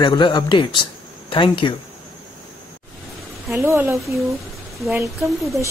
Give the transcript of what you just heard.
Regular updates. Thank you. Hello all of you. Welcome to the